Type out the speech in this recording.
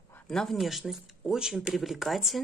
На внешность очень привлекательный.